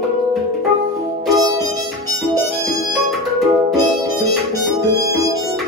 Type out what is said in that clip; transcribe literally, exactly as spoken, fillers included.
(no speech)